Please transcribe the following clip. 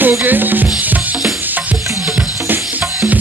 Boogie.